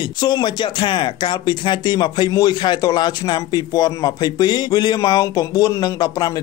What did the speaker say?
សូមបញ្ជាក់ថា កាលពីថ្ងៃទី21 ខែតុលា ឆ្នាំ2022 វេលាម៉ោង9:15។